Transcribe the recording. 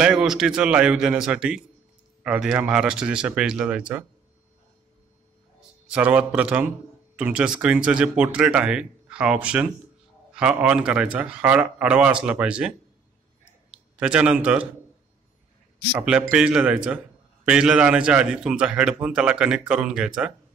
कुठल्याही गोष्टीचं लाईव्ह देण्यासाठी आधी ह्या महाराष्ट्र देशा पेजला जायचं. सर्वात प्रथम तुमच्या स्क्रीनचं जे पोर्ट्रेट आहे हा ऑप्शन हा ऑन करायचा, हा आडवा असला पाहिजे. त्याच्यानंतर आपल्या पेजला जायचं. पेजला जाण्याच्या आधी तुमचा हेडफोन त्याला कनेक्ट करून घ्यायचा.